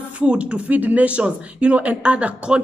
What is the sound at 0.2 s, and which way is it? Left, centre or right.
Speech, right.